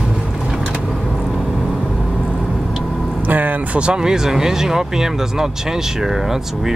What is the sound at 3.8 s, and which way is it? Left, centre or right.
Speech, centre.